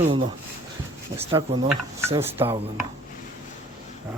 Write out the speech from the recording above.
Ось так воно все вставлено.